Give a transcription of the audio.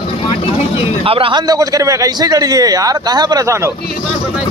अब रहन दो, कुछ करबे, कैसे चढ़ जाइए यार, काहे परेशान हो?